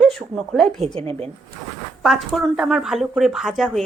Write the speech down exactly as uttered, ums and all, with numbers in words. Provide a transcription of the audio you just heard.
শুকনো খোলায় ভেজে নেবেন। পাঁচফোড়নটা আমার ভালো করে ভাজা হয়ে।